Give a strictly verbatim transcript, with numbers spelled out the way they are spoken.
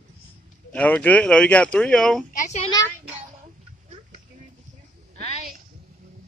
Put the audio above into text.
That was good though. You got three of them. Got you now? All right.